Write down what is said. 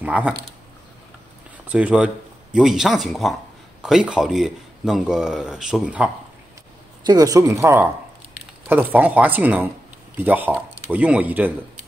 麻烦。所以说有以上情况，可以考虑弄个手柄套。这个手柄套啊，它的防滑性能比较好，我用过一阵子。